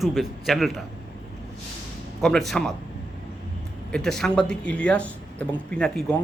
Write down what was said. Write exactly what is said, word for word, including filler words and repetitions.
ইউটিউবের চ্যানেলটা কমরেড সামাদ, এটা সাংবাদিক ইলিয়াস এবং পিনাকি গং।